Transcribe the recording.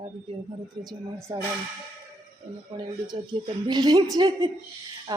આવી ગયો અમારો ત્રીજો માળ શાળાનો. એનું પણ એવડું જ અદ્યતન બિલ્ડિંગ છે.